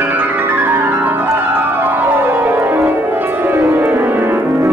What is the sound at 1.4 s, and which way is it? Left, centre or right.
Organ, right.